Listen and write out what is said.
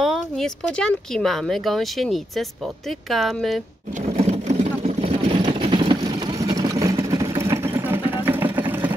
Niespodzianki mamy, gąsienicę spotykamy.